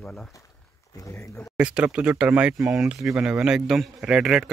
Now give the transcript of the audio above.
वाला। इस तरफ तो जो टर्माइट माउंट्स भी बने हुए हैं ना, एकदम रेड रेड।